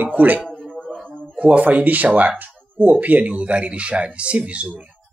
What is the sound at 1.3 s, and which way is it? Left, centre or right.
Speech, right.